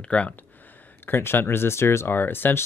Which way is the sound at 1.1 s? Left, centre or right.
Left.